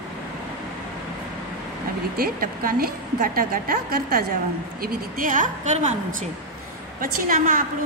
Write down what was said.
આવી રીતે ટપકાને ઘાટા ઘાટા કરતા જવાનું, એવી રીતે આ કરવાનું છે. પછીનામાં આપણું.